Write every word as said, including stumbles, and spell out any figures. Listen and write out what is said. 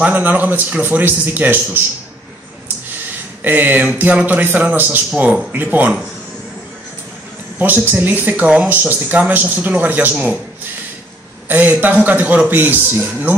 Πάνε ανάλογα με τις κυκλοφορίες τις δικές τους. Ε, τι άλλο τώρα ήθελα να σας πω. Λοιπόν, πώς εξελίχθηκα όμως ουσιαστικά μέσω αυτού του λογαριασμού. Ε, τα έχω κατηγοροποιήσει.